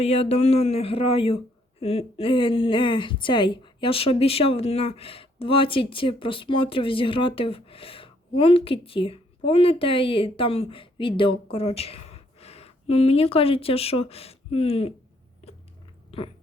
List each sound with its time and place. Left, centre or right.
0.0 s a woman's voice: left